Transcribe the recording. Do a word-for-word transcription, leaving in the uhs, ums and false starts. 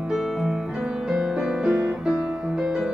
(no speech)